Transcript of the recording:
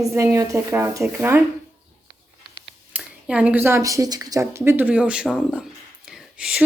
Temizleniyor tekrar tekrar. Yani güzel bir şey çıkacak gibi duruyor şu anda. Şu